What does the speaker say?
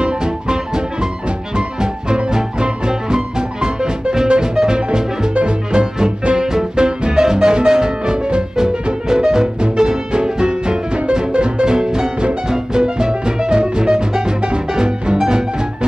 (no speech)